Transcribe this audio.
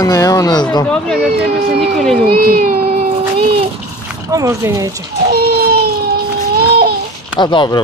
Ne, ona Dobro, na tebe se niko ne ljuti. A možda i neće. A dobro.